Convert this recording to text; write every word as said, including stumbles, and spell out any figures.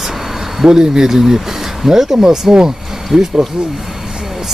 Более медленнее. На этом основан весь процесс.